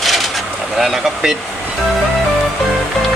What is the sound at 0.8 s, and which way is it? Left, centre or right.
Speech, centre.